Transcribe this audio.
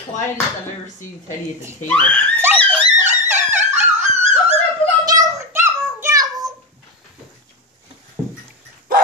Quietest I've ever seen Teddy at the table.